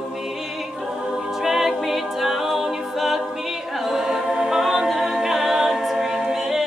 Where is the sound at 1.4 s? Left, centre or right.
Centre.